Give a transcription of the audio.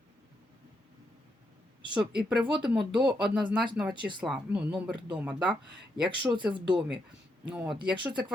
Щоб і приводимо до однозначного числа, ну, номер дома, да? Якщо це в домі. От. Якщо це